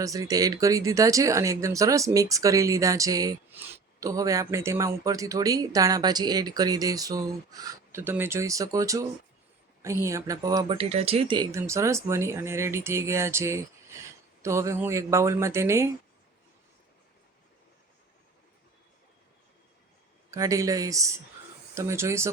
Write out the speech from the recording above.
સરસ રીતે એડ કરી દીધા છે અને એકદમ સરસ મિક્સ કરી લીધા છે. તો હવે આપણે તેમાં ઉપરથી થોડી ધાણા ભાજી એડ કરી દઈશું. તો તમે જોઈ શકો છો, અહીં આપણા પૌવા બટેટા છે તે એકદમ સરસ બની અને રેડી થઈ ગયા છે. તો હવે હું એક બાઉલમાં તેને કાઢી લઈશ. તમે જોઈ શકો.